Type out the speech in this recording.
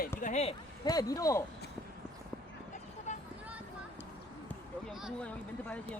네가 해. 해, 밀어. 여기 동우가 여기 멘트 봐야지.